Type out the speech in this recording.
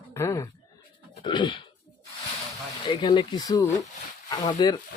হ্যাঁ, এখানে কিছু আমাদের।